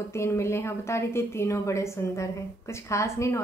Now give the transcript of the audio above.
तीन मिले हैं, बता रही थी तीनों बड़े सुंदर हैं, कुछ खास नहीं।